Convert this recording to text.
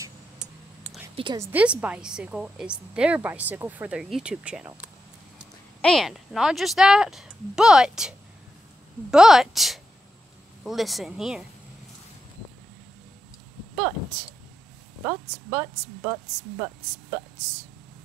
Because this bicycle is their bicycle for their YouTube channel. And not just that, but, listen here. But, butts, butts, butts, butts, butts.